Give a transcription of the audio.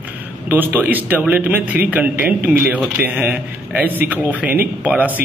दोस्तों इस टैबलेट में 3 कंटेंट मिले होते हैं, एसिक्लोफेनिक,